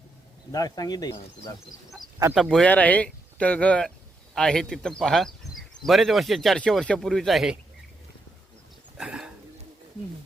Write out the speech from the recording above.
दाग सांगितलं. आता भुयार आहे, तळघर आहे तिथं पहा. बरेच वर्ष, 400 वर्षापूर्वीच आहे.